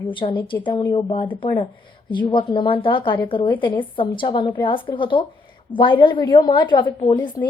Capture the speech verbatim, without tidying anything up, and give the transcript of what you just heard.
છે. અનેક ચેતવણીઓ બાદ પણ યુવક ન માનતા કાર્યકરોએ તેને સમજાવવાનો પ્રયાસ કર્યો હતો. વાયરલ વિડીયોમાં ટ્રાફિક પોલીસની